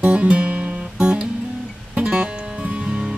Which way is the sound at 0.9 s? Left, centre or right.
Centre.